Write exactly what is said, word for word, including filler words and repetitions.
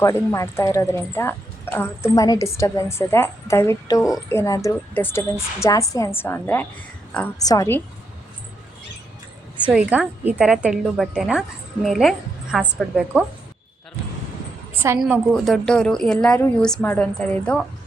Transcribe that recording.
Recording ಮಾಡ್ತಾ ಇರೋದ್ರಿಂದ ತುಂಬಾ ಡಿಸ್ಟರ್ಬೆನ್ಸ್ ಇದೆ. ದಯವಿಟ್ಟು ಏನಾದರೂ ಡಿಸ್ಟರ್ಬೆನ್ಸ್ ಜಾಸ್ತಿ ಅನಿಸು ಅಂದರೆ ಸಾರಿ. ಸೊ ಈಗ ಈ ಥರ ತೆಳ್ಳು ಬಟ್ಟೆನ ಮೇಲೆ ಹಾಸ್ಬಿಡಬೇಕು. ಸಣ್ಣ ಮಗು, ದೊಡ್ಡೋರು ಎಲ್ಲರೂ ಯೂಸ್ ಮಾಡುವಂಥದ್ದು ಇದು.